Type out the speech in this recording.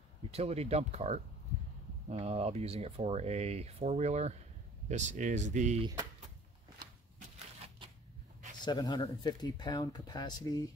Utility dump cart. I'll be using it for a four-wheeler. This is the 750 pound capacity.